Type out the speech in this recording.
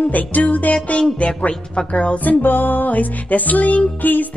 They do their thing, they're great for girls and boys. They're slinkies.